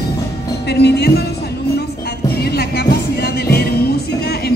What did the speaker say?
Permitiendo a los alumnos adquirir la capacidad de leer música en